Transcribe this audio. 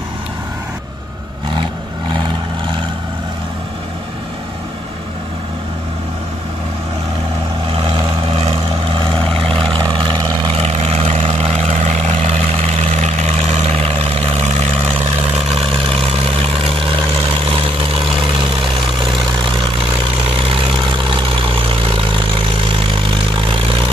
(no speech)